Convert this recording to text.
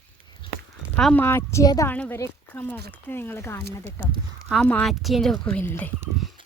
ആ മാറ്റിയതാണ് ഇവരൊക്കെ മുഖത്ത് നിങ്ങൾ കാണുന്നത് കേട്ടോ. ആ മാറ്റിയതിന്റെ കുന്ത്.